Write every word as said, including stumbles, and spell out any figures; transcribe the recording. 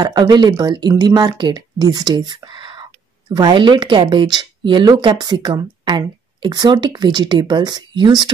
Are available in the market these days. Violet cabbage, yellow capsicum and exotic vegetables used.